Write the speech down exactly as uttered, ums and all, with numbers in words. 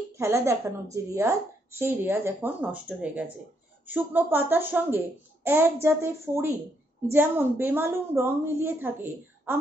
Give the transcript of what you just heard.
খেলা দেখানোর যে রেওয়াজ, সেই রেওয়াজ এখন নষ্ট হয়ে গেছে। শুকনো পাতার সঙ্গে এক জাতের ফড়িং যেমন বেমালুম রং মিলিয়ে থাকে।